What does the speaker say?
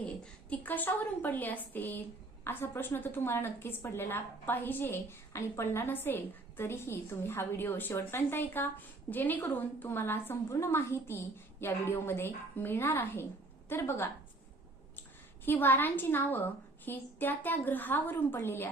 ती कशावरून पडली असते असा प्रश्न तर तुम्हाला नक्कीच पडलेला पाहिजे आणि पडला नसेल तरीही तुम्ही हा व्हिडिओ शेवटपर्यंत ऐका, जेणेकरून तुम्हाला संपूर्ण माहिती या व्हिडिओमध्ये मिळणार आहे. तर बघा, ही वारांची नावं ही त्या त्या ग्रहावरून पडलेली.